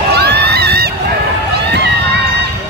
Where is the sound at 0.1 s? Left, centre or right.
Right.